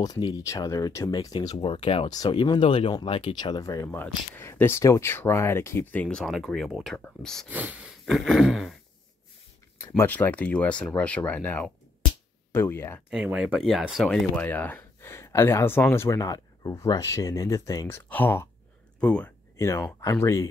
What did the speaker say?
Need each other to make things work out. So even though they don't like each other very much, they still try to keep things on agreeable terms. Much like the US and Russia right now. Booyah. Anyway, but yeah, so anyway, as long as we're not rushing into things, huh? Boo, you know, I'm really